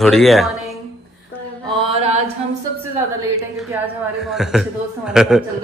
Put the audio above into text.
थोड़ी है। और आज हम सबसे ज्यादा लेट हैं क्योंकि आज हमारे बहुत अच्छे दोस्त हमारे साथ चल।